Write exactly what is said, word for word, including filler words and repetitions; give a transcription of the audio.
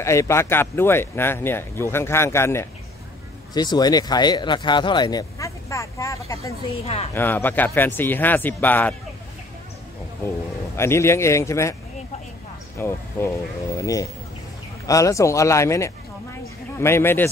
ไอปลากัดด้วยนะเนี่ยอยู่ข้างๆกันเนี่ย สวยๆเนี่ยขายราคาเท่าไหร่เนี่ย ห้าสิบบาทค่ะประกาศแฟนซีค่ะ อ่าปลากัดแฟนซีห้าสิบบาท โอ้โหอันนี้เลี้ยงเองใช่ไหม เองเพาะเองค่ะ โอ้โหนี่ อ่าแล้วส่งออนไลน์ไหมเนี่ย อ๋อไม่ ไม่ไม่ได้